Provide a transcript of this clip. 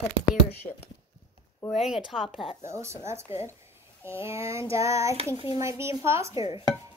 Airship. We're wearing a top hat though, so that's good. And I think we might be imposter.